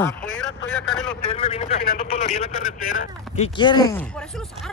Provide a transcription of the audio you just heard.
Afuera, estoy acá en el hotel, me vine caminando por la orilla de la carretera. ¿Qué quiere? Por eso los agarra.